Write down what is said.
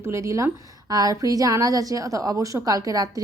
তুলে দিলাম। আর ফ্রিজে আনাজ আছে, অবশ্য কালকে রাত্রি।